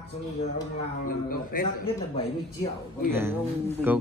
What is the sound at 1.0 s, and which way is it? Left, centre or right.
Speech, left.